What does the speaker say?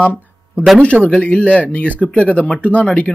தனுஷ் அவர்கள் இல்ல, நீங்க ஸ்கிரிப்ட்ல இருக்கிறத மட்டும்தான் நடிக்கணும்.